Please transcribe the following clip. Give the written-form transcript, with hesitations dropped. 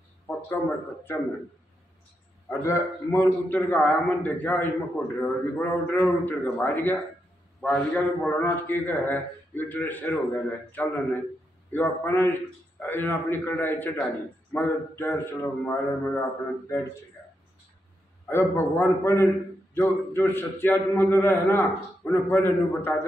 पक्का में कच्चा में। अरे मैं उतर के आया, मैंने देखा इसमें कोई ड्राइवर भी कोना, ड्राइवर उतर के भाज गया। भाज गया तो भोलानाथ के कहे, यो तेरे सिर हो गया, चल ने, यो अपना, इन्हें अपनी करड़ाई चढ़ा ली। मैं टायर चलो मारे, मैं अपना टायर चढ़ा। अरे भगवान पहले जो सच्ची आत्मा अंदर है ना, उन्हें पहले न्यू बता दे।